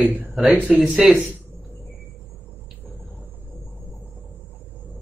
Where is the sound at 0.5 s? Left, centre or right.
Right.